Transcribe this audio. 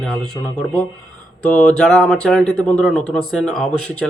আলোচনা করব। তো যারা আমার চ্যানেলটিতে বন্ধুরা নতুন আছেন, অবশ্যই।